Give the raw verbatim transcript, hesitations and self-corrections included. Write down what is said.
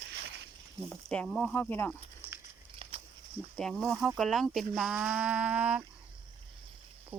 นี่บักแตงโมเฮาพี่น้อง บักแตงโมเฮากำลังเป็นหมาก